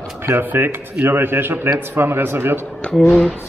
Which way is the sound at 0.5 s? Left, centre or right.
Right.